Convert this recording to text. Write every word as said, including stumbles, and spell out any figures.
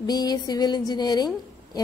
B E Civil Engineering.